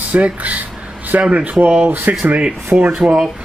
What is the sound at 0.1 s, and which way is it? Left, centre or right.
Speech, right.